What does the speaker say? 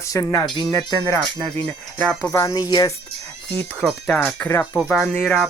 Zawsze nawinę ten rap, nawinę. Rapowany jest hip-hop, tak, rapowany rap.